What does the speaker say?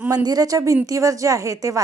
मंदिराच्या भिंतीवर जे आहे ते.